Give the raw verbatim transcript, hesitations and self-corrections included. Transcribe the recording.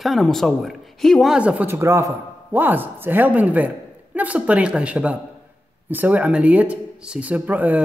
كان مصور. He was a photographer. Was, it's a helping verb. نفس الطريقة يا شباب، نسوي عملية.